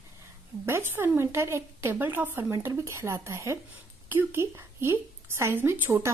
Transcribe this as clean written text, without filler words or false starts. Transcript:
Batch fermenter एक table top fermenter भी कहलाता है क्योंकि ये साइज में छोटा।